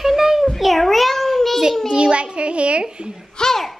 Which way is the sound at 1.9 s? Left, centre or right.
Right.